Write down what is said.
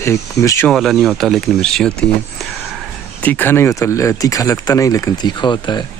एक मिर्चों वाला नहीं होता लेकिन मिर्चें होती हैं, तीखा नहीं होता, तीखा लगता नहीं लेकिन तीखा होता है।